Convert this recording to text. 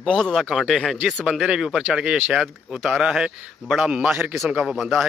बहुत ज़्यादा कांटे हैं। जिस बंदे ने भी ऊपर चढ़ के ये शहद उतारा है, बड़ा माहिर किस्म का वो बंदा है।